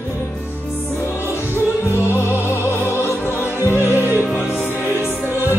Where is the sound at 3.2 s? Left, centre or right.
Left.